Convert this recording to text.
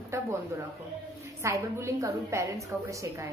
বন্ধ রাখো। Cyber bullying কারুর প্যারেন্টস কাউকে শেখায়।